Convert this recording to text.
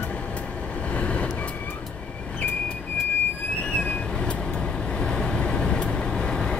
(no speech)